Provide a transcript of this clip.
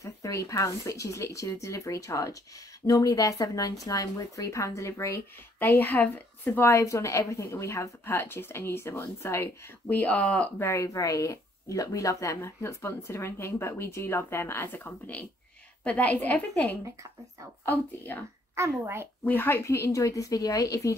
For £3, which is literally the delivery charge. Normally they're £7.99 with £3 delivery. They have survived on everything that we have purchased and used them on. So we are very, very, we love them. Not sponsored or anything, but we do love them as a company. But that is everything. I cut myself. Oh dear. I'm alright. We hope you enjoyed this video. If you